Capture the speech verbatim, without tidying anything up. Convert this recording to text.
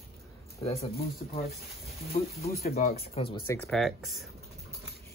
But that's a booster box. Bo- booster box comes with six packs.